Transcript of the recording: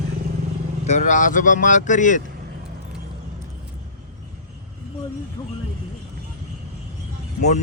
तर आजोबा माळकरी आहेत. मोडणी.